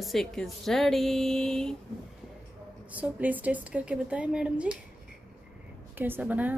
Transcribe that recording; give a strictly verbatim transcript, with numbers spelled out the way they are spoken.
Shake is ready. So please taste करके बताएं madam जी कैसा बना।